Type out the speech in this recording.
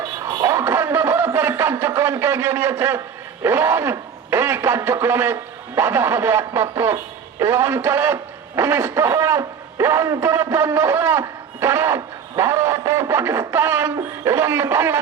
অখণ্ড ভারতের কার্যক্রমকে এগিয়ে নিয়েছে এবং এই কার্যক্রমে বাধা হবে একমাত্র এই অঞ্চলে ভূমিষ্ঠ হওয়া, এই অঞ্চলে জন্ম হওয়া যারা ভারত ও পাকিস্তান এবং বাংলাদেশ।